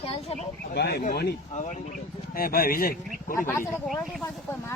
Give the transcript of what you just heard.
ખ્યાલ છે ભાઈ? ભાઈ મોની, એ ભાઈ વિજય, થોડી પાછળ એક ઓરડી પાસે કોઈ.